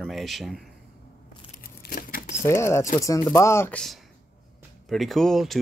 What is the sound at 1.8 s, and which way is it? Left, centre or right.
Crumpling, left.